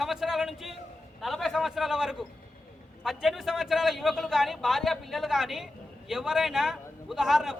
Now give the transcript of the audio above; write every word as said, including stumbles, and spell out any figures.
సంవత్సరాల నుంచి నలభై సంవత్సరాల వరకు పద్దెనిమిది సంవత్సరాల యువకులు కానీ, భార్య పిల్లలు కానీ ఎవరైనా ఉదాహరణకు.